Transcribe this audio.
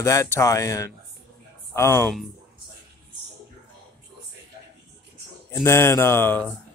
That tie in. And then